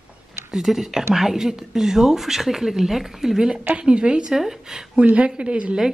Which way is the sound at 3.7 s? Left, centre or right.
Right.